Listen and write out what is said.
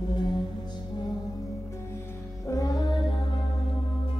Right on.